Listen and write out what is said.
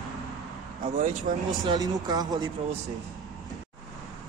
Agora a gente vai mostrar ali no carro ali pra vocês.